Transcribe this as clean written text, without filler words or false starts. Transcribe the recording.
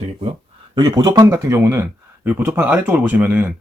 되겠고요. 여기 보조판 같은 경우는 여기 보조판 아래쪽을 보시면은